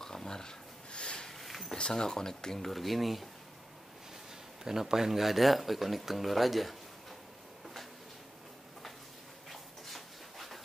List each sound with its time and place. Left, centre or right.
0.0 s a sound: centre
1.4 s a sound: centre
1.8 s speech: centre
2.7 s speech: centre
4.6 s speech: centre
9.5 s dog: centre